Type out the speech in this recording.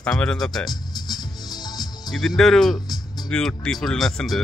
വരുന്നതൊക്കെ. ഇതിന്റെ ഒരു ബ്യൂട്ടിഫുൾനെസ് ഉണ്ട്.